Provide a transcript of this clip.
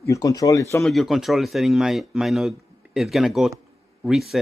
Your controller, some of your controller setting might not, it's gonna go reset.